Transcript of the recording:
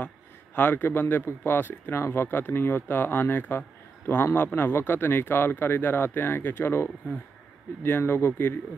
हर के बंदे के पास इतना वक्त नहीं होता आने का, तो हम अपना वक्त निकाल कर इधर आते हैं कि चलो जिन लोगों की।